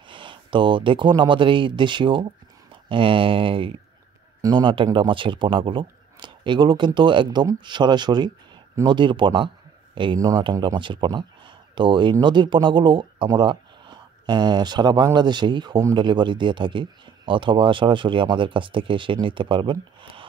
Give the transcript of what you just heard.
তো দেখুন আমাদের এই দেশীয় নোনা ট্যাংরা মাছের পোনাগুলো, এগুলো কিন্তু একদম সরাসরি নদীর পোনা, এই নোনা ট্যাংরা মাছের পোনা। তো এই নদীর পোনাগুলো আমরা সারা বাংলাদেশেই হোম ডেলিভারি দিয়ে থাকি, অথবা সরাসরি আমাদের কাছ থেকে এসে নিতে পারবেন।